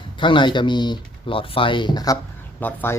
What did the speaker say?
ข้างในจะมีหลอดไฟนะครับ หลอดไฟ